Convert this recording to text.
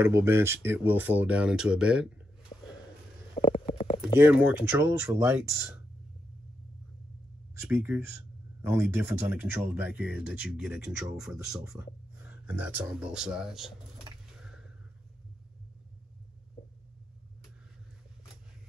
Bench, it will fold down into a bed. Again, more controls for lights, speakers. The only difference on the controls back here is that you get a control for the sofa, and that's on both sides.